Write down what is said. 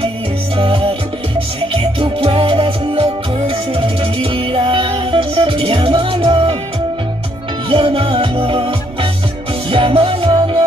Sé que tú puedes, lo conseguirás. Llámalo, llámalo, llámalo.